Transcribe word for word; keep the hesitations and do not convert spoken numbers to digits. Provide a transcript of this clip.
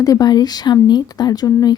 আমাদের বাড়ির সামনেই, তো তার জন্য।